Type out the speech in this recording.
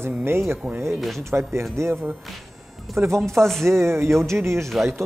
E meia com ele, a gente vai perder. Eu falei, vamos fazer, e eu dirijo. Aí todo